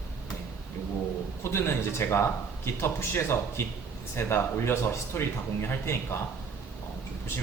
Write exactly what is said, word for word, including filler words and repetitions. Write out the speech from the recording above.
네, 요거 코드는 이제 제가 GitHub push해서 git에다 올려서 history 다 공유할 테니까 어, 좀 보시면.